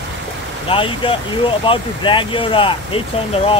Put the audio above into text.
Now you're about to drag your hitch on the rock.